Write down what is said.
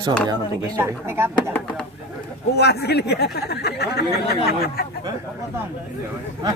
Besok ya, untuk besok ya. Puas ini.